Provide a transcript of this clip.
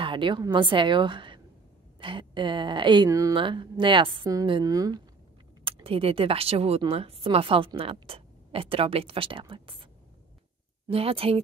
Er det jo. Man ser jo øynene, nesen, munnen til de diverse hodene som har falt ned etter å ha blitt forstenet. Når jeg har tenkt.